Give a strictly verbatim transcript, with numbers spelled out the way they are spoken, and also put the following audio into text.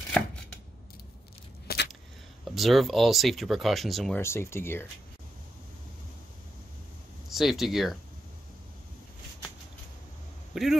Observe all safety precautions and wear safety gear. Safety gear. What are you doing?